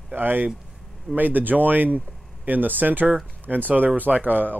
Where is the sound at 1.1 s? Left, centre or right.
Right.